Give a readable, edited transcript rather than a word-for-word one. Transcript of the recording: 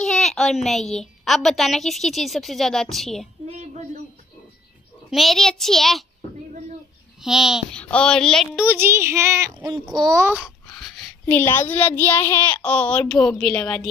है और मैं ये। आप बताना किसकी चीज़ सबसे ज़्यादा अच्छी है? मेरी बंदूक। मेरी अच्छी है। मेरी बंदूक। हैं। और लड्डू जी हैं, उनको नहला धुला दिया है और भोग भी लगा दिया।